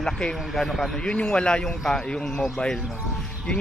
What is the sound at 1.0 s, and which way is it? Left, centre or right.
Speech, left.